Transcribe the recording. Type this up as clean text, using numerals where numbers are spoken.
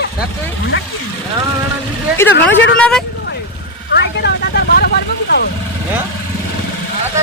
નક્કી? નક્કી. એ તો ઘણું છેટું ના થાય. આ કે તાર બારોબાર. હે?